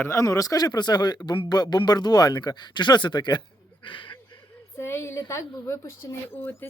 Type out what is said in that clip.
А ну розкажи про цього бомбардувальника. Чи що це таке? Цей літак був випущений у